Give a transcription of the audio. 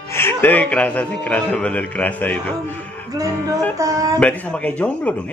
Tapi kerasa sih, kerasa bener kerasa itu. Gelendotan. Berarti sama kayak jomblo dong ya?